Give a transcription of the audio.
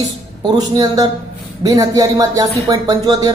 પુરુષની અંદર, બિન હથિયારીમાં 83.75.